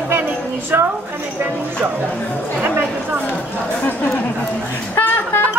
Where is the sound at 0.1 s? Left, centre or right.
Right.